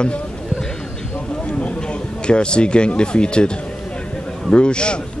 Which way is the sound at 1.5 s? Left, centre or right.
Left.